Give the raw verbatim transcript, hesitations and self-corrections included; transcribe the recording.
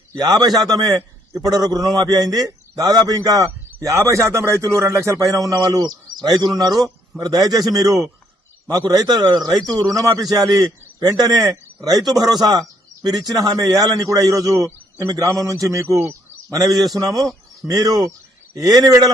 యాభై శాతమే ఇప్పటివరకు రుణమాఫీ అయింది. దాదాపు ఇంకా యాభై శాతం రైతులు రెండు లక్షల పైన ఉన్న వాళ్ళు రైతులు ఉన్నారు. మరి దయచేసి మీరు మాకు రైతు రైతు రుణమాఫీ చేయాలి. వెంటనే రైతు భరోసా మీరు ఇచ్చిన హామీ వేయాలని కూడా ఈరోజు మేము గ్రామం నుంచి మీకు మనవి చేస్తున్నాము. మీరు ఏని వేడల.